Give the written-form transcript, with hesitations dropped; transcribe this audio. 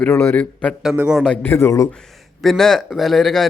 താല്പര്യമുള്ളവർ പെട്ടെന്ന് കോൺടാക്ട് ചെയ്തോളൂ. പിന്നെ വിലയുടെ കാര്യം.